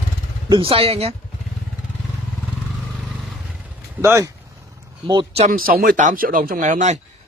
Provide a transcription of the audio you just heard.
Đừng say anh nhé. Đây, 168 triệu đồng trong ngày hôm nay.